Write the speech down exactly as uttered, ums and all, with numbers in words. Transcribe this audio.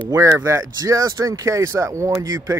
Aware of that, just in case that one you pick